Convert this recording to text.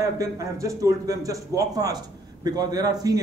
I have done, I have just told them just walk fast because there are seniors.